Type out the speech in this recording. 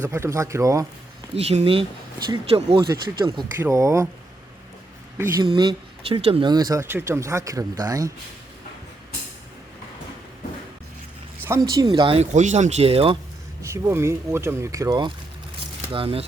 8.4kg, 20미 7.5에서 7.9kg, 20미 7.0에서 7.4kg입니다. 삼치입니다. 고지 삼치예요. 15미 5.6kg, 그 다음에.